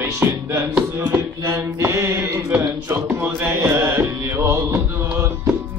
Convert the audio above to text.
Peşinden sürüklendim, çok mu değerli oldun?